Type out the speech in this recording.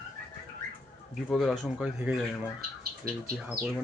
বিপদের আশঙ্কায় থেকে যায় আমার, যে যে পরিমাণে।